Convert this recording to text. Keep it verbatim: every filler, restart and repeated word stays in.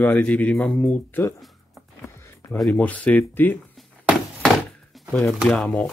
Vari tipi di mammut, i vari morsetti. Poi abbiamo